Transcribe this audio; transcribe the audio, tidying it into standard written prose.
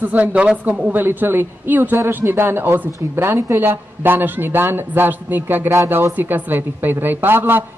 Su svojim dolaskom uveličali i jučerašnji dan osječkih branitelja, današnji dan zaštitnika grada Osijeka Svetih Petra i Pavla.